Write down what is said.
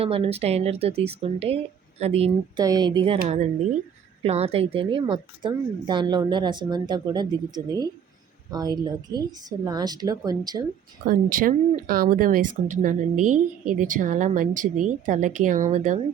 మనం స్ట్రైనర్తో తీసుకుంటే అది ఇంత ఇదిగా రాదండి. క్లాత్ అయితేనే మొత్తం దానిలో ఉన్న రసం అంతా కూడా దిగుతుంది ఆయిల్లోకి. సో లాస్ట్లో కొంచెం కొంచెం ఆముదం వేసుకుంటున్నానండి. ఇది చాలా మంచిది తలకి ఆముదం.